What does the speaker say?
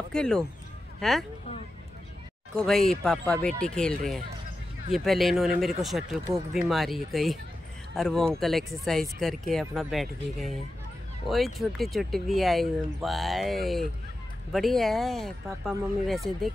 खेलो हैं को भाई, पापा बेटी खेल रहे हैं। ये पहले इन्होंने मेरे को शटल कोक भी मारी है कई, और वो अंकल एक्सरसाइज करके अपना बैठ भी गए हैं। वही छोटे छोटे भी आए हुए हैं। बाय, बढ़िया है। पापा मम्मी वैसे देख।